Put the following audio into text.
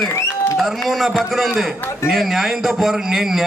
ధర్మం నా పక్కన ఉంది. నేను న్యాయంతో నేను.